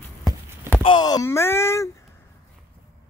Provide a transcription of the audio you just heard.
Oh, man.